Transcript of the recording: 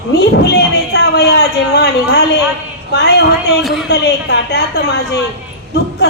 मी फुले वेचावया जेव्हा निघाले, पाय होते गुंतले काट्यात माझे, दुःख.